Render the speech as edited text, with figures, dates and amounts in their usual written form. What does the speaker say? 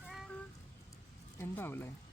എന്താവല്ലേ?